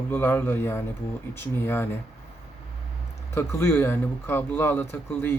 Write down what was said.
Kablolarla yani bu içini yani takılıyor, yani bu kablolarla takıldığı.